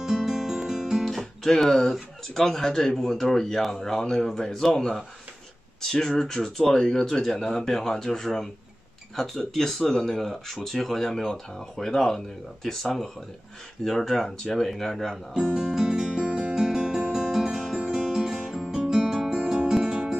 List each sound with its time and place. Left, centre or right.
0.0 s music: centre
1.4 s speech: centre
6.6 s speech: centre
15.3 s music: centre
16.3 s music: right
16.5 s music: centre